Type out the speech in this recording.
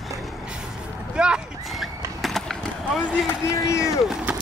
Nice! I wasn't even near you!